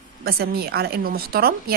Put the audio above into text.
بسميه على انه محترم.